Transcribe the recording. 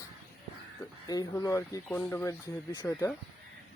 তো এই হলো আর কি কন্ডোমের যে বিষয়টা।